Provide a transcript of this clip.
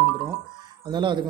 வந்துடும். அதனால் அதுக்கு.